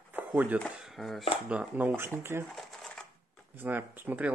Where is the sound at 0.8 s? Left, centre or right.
Centre.